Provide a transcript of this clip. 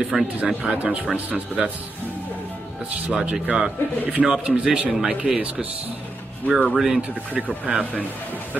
Different design patterns, for instance, but that's just logic. If you know optimization, in my case, because we're really into the critical path, and